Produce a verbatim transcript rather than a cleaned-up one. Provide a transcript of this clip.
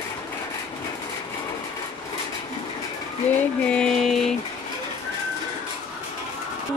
Yehey!